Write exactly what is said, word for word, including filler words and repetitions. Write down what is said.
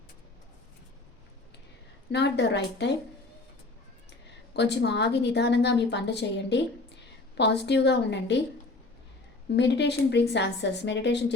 Not the right time. కొంచెం ఆగి నిదానంగా మీ పనులు చేయండి. పాజిటివ్గా ఉండండి. Meditation brings answers. Meditation.